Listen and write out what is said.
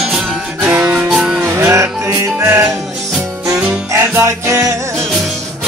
Happiness, and I guess.